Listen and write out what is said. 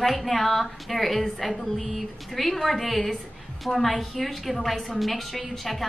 Right now, there is, I believe, 3 more days for my huge giveaway, so make sure you check out